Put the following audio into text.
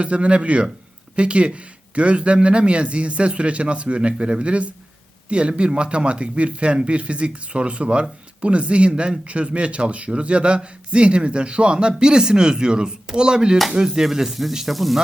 Gözlemlenebiliyor. Peki gözlemlenemeyen zihinsel sürece nasıl bir örnek verebiliriz? Diyelim bir matematik, bir fen, bir fizik sorusu var. Bunu zihinden çözmeye çalışıyoruz ya da zihnimizden şu anda birisini özlüyoruz. Olabilir, özleyebilirsiniz. İşte bunlar.